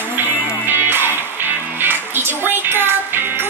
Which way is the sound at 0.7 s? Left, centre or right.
Right.